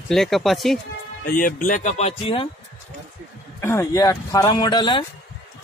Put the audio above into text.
Black Apache, ये black Apache है, ये 18 मॉडल है।